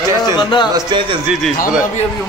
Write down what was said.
जी जी। हम अभी अभी।